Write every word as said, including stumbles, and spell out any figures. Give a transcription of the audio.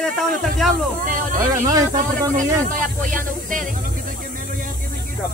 ¿Dónde está el diablo? Oiga, no, se está portando bien. Estoy apoyando a ustedes.